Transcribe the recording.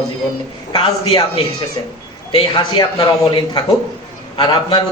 জীবন কাজ দিয়ে আপনি হেসেছেন, তো এই হাসি আপনার অমলিন থাকুক। আর আপনার।